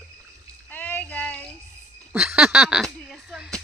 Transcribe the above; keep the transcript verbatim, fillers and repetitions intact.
Hey guys.